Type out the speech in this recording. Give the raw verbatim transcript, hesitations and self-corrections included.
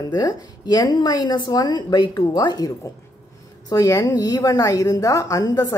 வந்து என் minus one by டூவாக இருக்கும். ஸோ என் ஈவனாக இருந்தால் அந்த.